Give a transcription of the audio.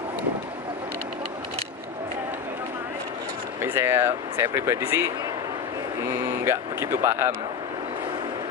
Tapi saya pribadi sih nggak begitu paham.